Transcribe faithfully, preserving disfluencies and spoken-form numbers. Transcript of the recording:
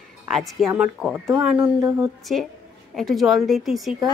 আজকে আমার কত আনন্দ হচ্ছে। একটু জল দিতে ইশিকা।